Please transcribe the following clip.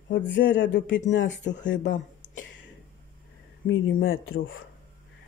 Od 0 do 15 chyba milimetrów.